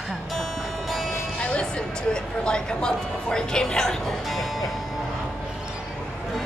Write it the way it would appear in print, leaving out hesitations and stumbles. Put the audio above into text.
I listened to it for like a month before he came down here.